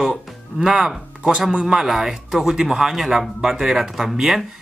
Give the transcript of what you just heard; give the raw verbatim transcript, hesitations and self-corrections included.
Una cosa muy mala estos últimos años, la banda de Grata también.